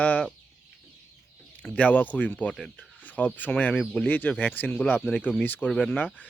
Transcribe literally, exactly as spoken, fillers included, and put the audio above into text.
দেওয়া খুব ইম্পর্টেন্ট। সব সময় আমি বলি যে ভ্যাকসিনগুলো আপনারা কেউ মিস করবেন না।